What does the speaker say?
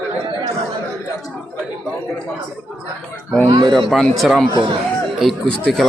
বামনবাড়িয়া বাঞ্ছারামপুর এই কুস্তি খেলা।